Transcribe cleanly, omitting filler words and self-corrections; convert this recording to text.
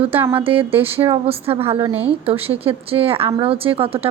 যেহেতু আমাদের দেশের অবস্থা ভালো নেই, তো সেক্ষেত্রে আমরাও যে কতটা